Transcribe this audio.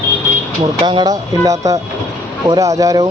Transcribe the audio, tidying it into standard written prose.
മുറുക്കാൻകട ഇല്ലാത്ത ഒരാചാരവും.